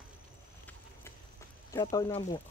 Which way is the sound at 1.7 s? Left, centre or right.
Centre.